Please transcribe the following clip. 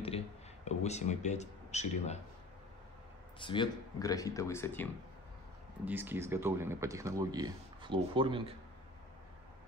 8,5 ширина. Цвет графитовый сатин. Диски изготовлены по технологии Flowforming.